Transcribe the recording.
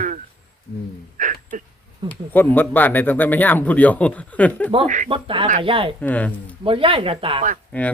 อืม คนหมดบ้านในตั้งแต่แม่ย่ามผู้เดียว บ่ตากับยาย เออ บ่ยายกับตา แม่